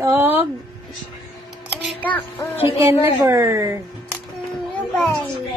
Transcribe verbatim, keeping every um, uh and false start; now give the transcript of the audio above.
Og chicken liver.